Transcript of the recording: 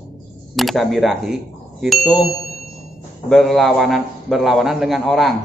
Bisa birahi itu berlawanan dengan orang.